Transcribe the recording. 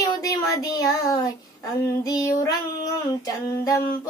ഉതിമതിയായി അന്തിയുറങ്ങും ചന്തം.